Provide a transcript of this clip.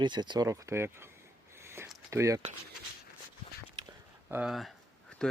30-40, хто як.